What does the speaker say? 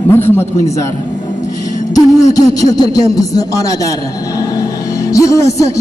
Marhamat qilingizlar. Dunyoga keltirgan bizni onadir. Yig'lasak.